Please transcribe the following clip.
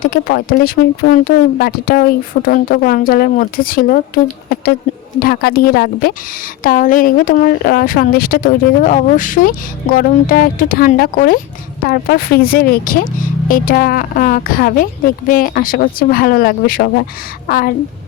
থেকে 45 মিনিট পর্যন্ত ওই বাটিটা ওই ফুটন্ত গরম জলের মধ্যে ছিল, একটু একটা ঢাকা দিয়ে রাখবে, তাহলেই দেখবে তোমার সন্দেশটা তৈরি হয়ে যাবে। অবশ্যই গরমটা একটু ঠান্ডা করে তারপর ফ্রিজে রেখে এটা খাবে, দেখবে আশা করছি ভালো লাগবে সবার। আর।